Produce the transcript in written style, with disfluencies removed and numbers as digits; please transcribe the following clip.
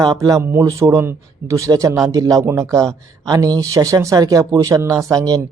आपला मूल सोडून दुसऱ्याच्या नांदी लागू नका. आणि शशांकसारख्या पुरुषांना सांगेन.